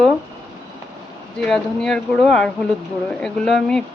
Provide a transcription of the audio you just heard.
জিরা ধনিয়ার গুঁড়ো আর হলুদ গুঁড়ো, এগুলো আমি।